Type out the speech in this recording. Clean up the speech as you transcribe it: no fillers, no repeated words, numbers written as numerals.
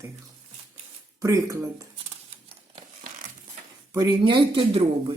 Приклад. Порівняйте дроби.